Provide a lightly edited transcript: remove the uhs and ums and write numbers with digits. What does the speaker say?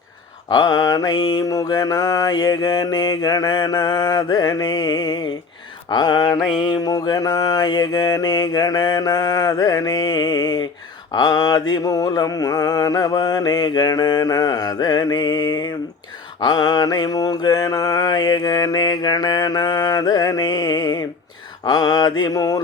ஆனை முகநாயகனே கணநாதனே, ஆனை முகநாயகனே கணநாதனே, ஆதிமூலம் ஆனவனே கணநாதனே, ஆனை முகநாயகனே கணநாதனே, ஆதிமூல.